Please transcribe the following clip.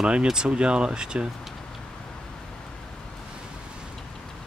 Ona jim něco udělala ještě?